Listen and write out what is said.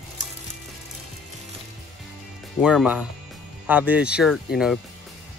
Wearing my high-vis shirt, you know.